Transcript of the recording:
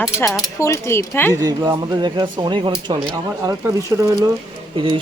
আচ্ছা, ফুল ক্লিপ, হ্যাঁ। জি জি, এগুলো আমাদের দেখা যাচ্ছে অনেক অনেক চলে। আবার আরেকটা বিষয়টা হলো এই যে।